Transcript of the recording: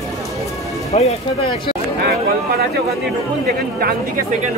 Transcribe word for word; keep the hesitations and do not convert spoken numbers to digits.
ভাই একসাথে একসাথে। হ্যাঁ, কলপার আছে, ওখান দিয়ে ঢুকুন, দেখেন ডান দিকে সেকেন্ড।